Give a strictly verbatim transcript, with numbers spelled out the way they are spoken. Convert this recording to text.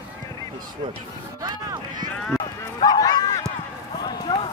Just switch.